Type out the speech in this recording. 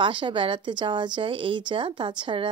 বাসায় বেড়াতে যাওয়া যায় এই যা, তাছাড়া।